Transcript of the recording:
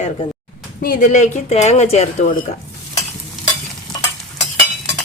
ചേർക്കുന്നത്. ഇനി ഇതിലേക്ക് തേങ്ങ ചേർത്ത് കൊടുക്കാം.